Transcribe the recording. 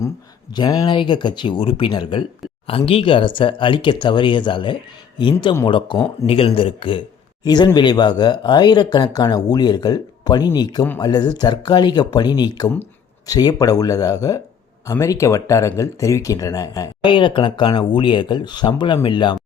ஜனநாயக கட்சி உறுப்பினர்கள் அங்கீகாரத்தை அளிக்க தவறியதால் இந்த முடக்கம் நிகழ்ந்திருக்கு. இதன் விளைவாக ஆயிரக்கணக்கான ஊழியர்கள் பணி நீக்கம் அல்லது தற்காலிக பணி நீக்கம் செய்யப்பட உள்ளதாக அமெரிக்க வட்டாரங்கள் தெரிவிக்கின்றன. ஆயிரக்கணக்கான ஊழியர்கள் சம்பளம் இல்லாமல்.